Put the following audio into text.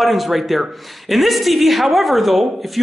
Buttons right there. In this TV, however, though, if you